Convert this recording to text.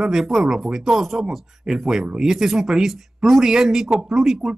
Del pueblo, porque todos somos el pueblo. Y este es un país pluriétnico, pluricultural.